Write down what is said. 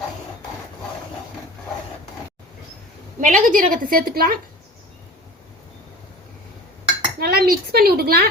மிளகு ஜீரகத்தை சேர்த்துக்கலாம். நல்லா மிக்ஸ் பண்ணி விட்டுக்கலாம்.